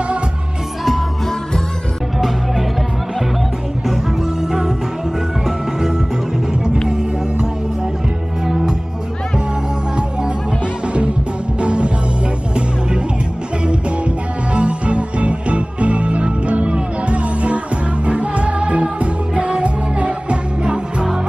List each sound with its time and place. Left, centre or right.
2.1 s music: centre
4.4 s music: centre
8.5 s music: centre
11.6 s music: right
14.5 s music: right